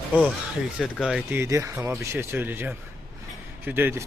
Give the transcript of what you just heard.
Oh, ilk set gayet iyiydi ama bir şey söyleyeceğim. Şu deadlift.